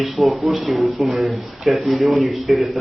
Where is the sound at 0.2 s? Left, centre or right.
Centre.